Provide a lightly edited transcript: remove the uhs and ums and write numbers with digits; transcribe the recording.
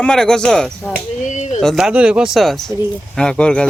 আমারে কছস, তোর দাদুরে কছস? হ্যাঁ, কর।